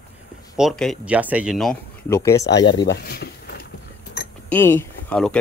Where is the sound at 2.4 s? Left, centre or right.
Left.